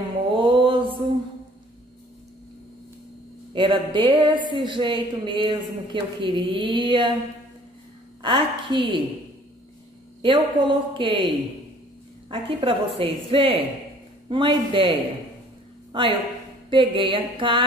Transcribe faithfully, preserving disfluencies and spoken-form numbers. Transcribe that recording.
Cremoso. Era desse jeito mesmo que eu queria. Aqui eu coloquei, aqui pra vocês verem, uma ideia. Aí eu peguei a carne.